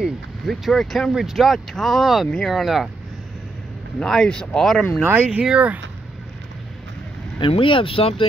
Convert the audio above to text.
VictoriaKenbridge.com here on a nice autumn night here. And we have something.